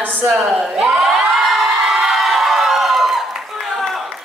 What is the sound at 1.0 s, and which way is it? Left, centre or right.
Crowd, centre.